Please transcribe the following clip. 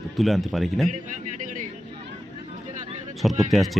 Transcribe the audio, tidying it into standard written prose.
তুলে আনতে পারে কিনা। শট করতে আসছে।